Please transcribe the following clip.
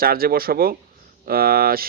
চার্জে বসাবো।